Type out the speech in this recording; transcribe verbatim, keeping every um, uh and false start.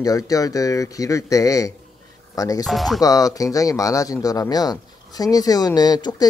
열대어들 기를 때 만약에 수초가 굉장히 많아진더라면 생이새우는 쪽대.